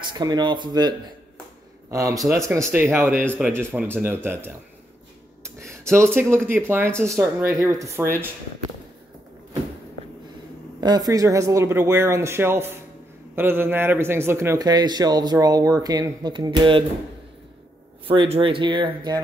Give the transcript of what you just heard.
Coming off of it. So that's going to stay how it is, but I just wanted to note that down. So let's take a look at the appliances, starting right here with the fridge. Freezer has a little bit of wear on the shelf, but other than that, everything's looking okay. Shelves are all working, looking good. Fridge right here, again,